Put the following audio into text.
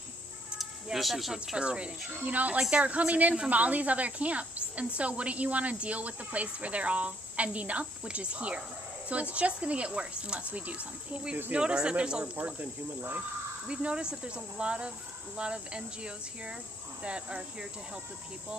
This is a Yeah, that sounds frustrating. terrible challenge. You know, like they're coming in from all these other camps. And so wouldn't you want to deal with the place where they're all ending up, which is here? So it's just going to get worse unless we do something. Well, we've Is the environment noticed that there's a more important than human life? We've noticed that there's a lot of NGOs here that are here to help the people.